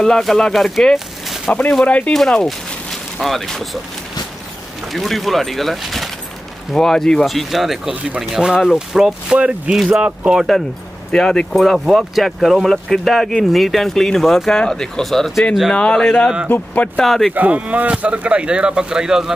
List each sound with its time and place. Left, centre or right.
0.0 s speech: centre
1.5 s speech: centre
2.1 s speech: centre
4.9 s speech: centre
11.1 s speech: centre
15.7 s speech: centre
16.4 s speech: left
17.0 s speech: centre
17.3 s speech: right